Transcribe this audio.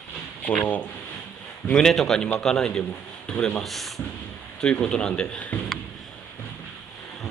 この胸とかに巻かないでも取れますということなんで。